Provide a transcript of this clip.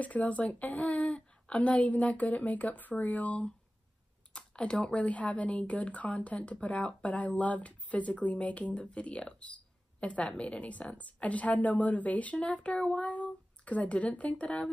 Because I was like, I'm not even that good at makeup for real. I don't really have any good content to put out, but I loved physically making the videos, if that made any sense. I just had no motivation after a while because I didn't think that I was